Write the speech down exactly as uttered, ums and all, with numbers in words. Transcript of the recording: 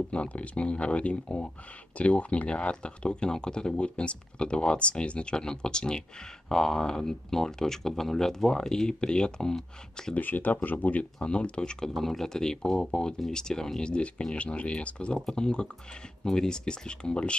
То есть мы говорим о трёх миллиардах токенов, которые будут, в принципе, продаваться изначально по цене ноль точка два ноль два, и при этом следующий этап уже будет по ноль точка два ноль три. По поводу инвестирования здесь, конечно же, я сказал, потому как, ну, риски слишком большие.